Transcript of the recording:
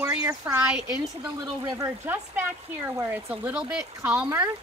Warrior fry into the little river just back here where it's a little bit calmer.